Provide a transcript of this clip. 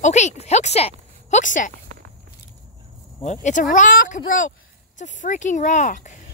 Okay, hook set. Hook set. What? It's a rock, bro. It's a freaking rock.